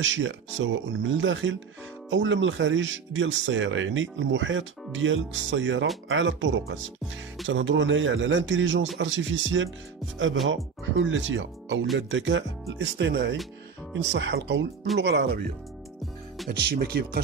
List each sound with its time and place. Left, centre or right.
0.0 s speech: right
16.4 s speech: right